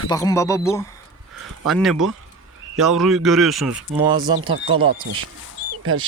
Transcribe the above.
Bakın baba bu. Anne bu. Yavruyu görüyorsunuz. Muazzam takkalı atmış.